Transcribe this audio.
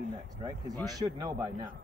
Next, right? Because you should know by now.